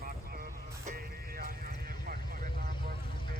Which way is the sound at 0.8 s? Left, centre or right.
Right.